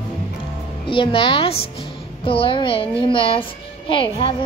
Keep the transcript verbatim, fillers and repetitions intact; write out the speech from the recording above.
Yamask, Galarian Yamask. Hey, have a